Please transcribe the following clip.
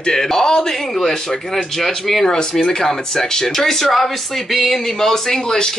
Did. All the English are gonna judge me and roast me in the comment section. Tracer obviously being the most English